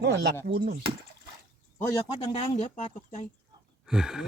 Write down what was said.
นู่นหลักปูนนู่น โอ้ยอย่าควัดดังๆ เดี๋ยวปลาตกใจ